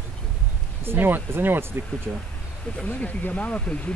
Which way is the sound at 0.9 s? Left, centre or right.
Right.